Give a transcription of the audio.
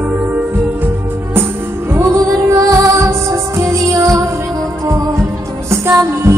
Jugo de rosas que Dios regó por tus caminos.